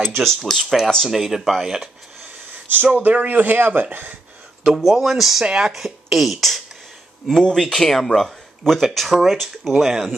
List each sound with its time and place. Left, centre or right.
0.2 s speech: centre
1.0 s speech: centre
3.0 s speech: right
4.6 s speech: centre